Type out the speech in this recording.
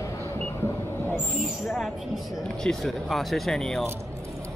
70啊，70。70啊，谢谢你哦。